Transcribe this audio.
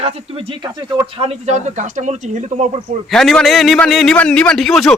গাছে তুমি যে কাছে ওর ছাড় নিচে যাও তো গাছটা মনে হচ্ছে হেলে তোমার উপর পড়ে। হ্যাঁ নিবান, এ নিবান, এ নিবান, নিবান ঠিকই বলছো।